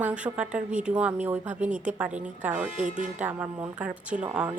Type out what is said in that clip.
মাংস কাটার ভিডিও আমি ওইভাবে নিতে পারিনি, কারণ এই দিনটা আমার মন খারাপ ছিল অনেক।